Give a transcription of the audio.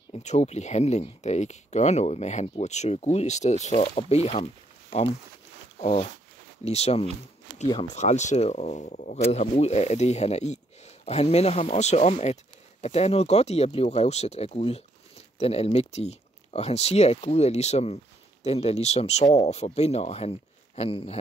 En tåbelig handling, der ikke gør noget, men han burde søge Gud i stedet for at bede ham om at ligesom give ham frelse og redde ham ud af det, han er i. Og han minder ham også om, at der er noget godt i at blive revset af Gud, den almægtige. Og han siger, at Gud er ligesom den, der ligesom sår og forbinder, og han